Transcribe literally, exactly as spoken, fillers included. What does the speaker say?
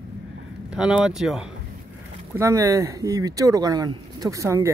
다 나왔지요. 그 다음에 이 위쪽으로 가는 건 석수 한 개.